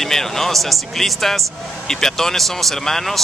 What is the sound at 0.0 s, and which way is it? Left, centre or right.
A man's voice, centre.